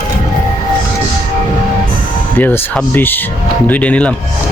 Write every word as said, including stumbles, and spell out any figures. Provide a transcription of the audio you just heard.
দুই হাজার ছাব্বিশ দুইটা নিলাম।